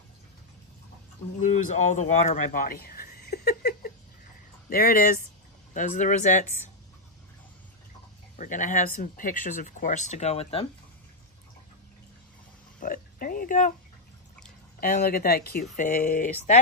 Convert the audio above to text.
Lose all the water in my body. There it is. Those are the rosettes. We're gonna have some pictures, of course, to go with them. But there you go. And look at that cute face. That